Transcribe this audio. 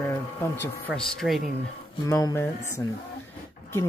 A bunch of frustrating moments and getting